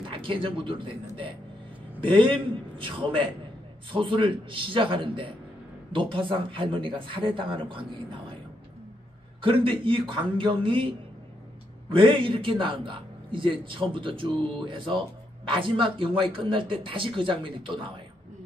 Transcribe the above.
다 개정 구도로 돼 있는데 맨 처음에 소설을 시작하는데 노파상 할머니가 살해당하는 광경이 나와요. 그런데 이 광경이 왜 이렇게 나온가? 이제 처음부터 쭉 해서 마지막 영화가 끝날 때 다시 그 장면이 또 나와요.